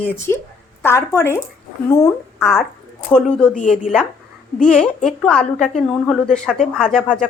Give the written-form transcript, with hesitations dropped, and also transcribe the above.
নিয়েছি। তারপরে নুন আর হলুদও দিয়ে দিলাম। দিয়ে একটু আলুটাকে নুন হলুদের সাথে ভাজা ভাজা।